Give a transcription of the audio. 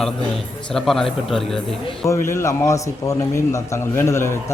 சிறப்பாக நடைபெற்று வருகிறது. கோவிலில் அமாவாசை பௌர்ணமியில் தங்கள் வேண்டுதலை வைத்தால்.